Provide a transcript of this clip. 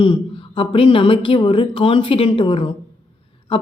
அப்படின்னு நமக்கே ஒரு கான்ஃபிடென்ட் வரும்.